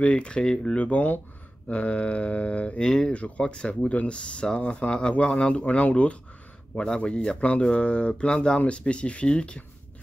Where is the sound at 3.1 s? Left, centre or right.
Left.